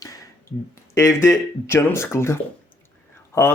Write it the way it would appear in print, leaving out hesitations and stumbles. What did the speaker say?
Evde canım sıkıldı.